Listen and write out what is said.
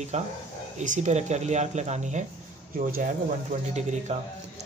का। इसी पे रख के अगली आर्क लगानी है, ये हो जाएगा 120 डिग्री का।